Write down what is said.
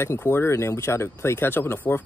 Second quarter, and then we tried to play catch up in the fourth.